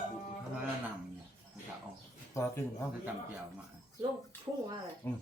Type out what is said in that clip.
ถ้าเรานำเนี่ยมันจะออก พอกินเนาะ จะจำเจียวมา ลงพุ่งมาเลย